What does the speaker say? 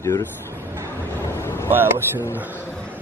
Diyoruz. Bayağı başarılı.